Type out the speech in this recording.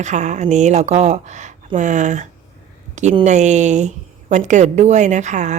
นะคะ อันนี้เราก็ มา กินใน วันเกิดด้วยนะคะ